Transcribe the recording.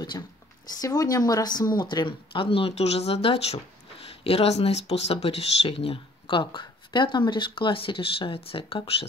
Сегодня мы рассмотрим одну и ту же задачу и разные способы решения, как в пятом классе решается и как в шестом.